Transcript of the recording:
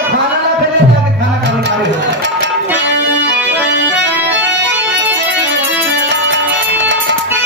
खाना ना फैले जाके खाना खाने।